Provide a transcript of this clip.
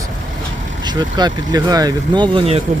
Швидка підлягає відновленню, як ви